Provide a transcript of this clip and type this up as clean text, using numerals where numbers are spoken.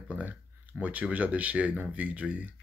Né? O motivo eu já deixei aí num vídeo aí.